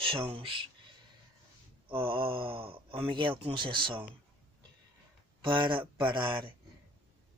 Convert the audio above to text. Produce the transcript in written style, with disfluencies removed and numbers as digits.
Sons ao Miguel Conceição para parar.